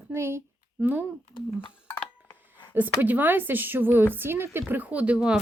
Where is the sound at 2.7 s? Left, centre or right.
Right.